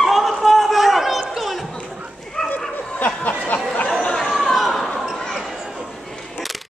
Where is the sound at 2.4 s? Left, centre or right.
Centre.